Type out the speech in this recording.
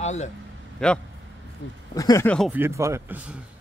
Alle. Ja. Auf jeden Fall.